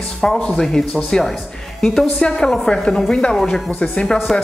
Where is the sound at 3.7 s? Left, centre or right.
Left.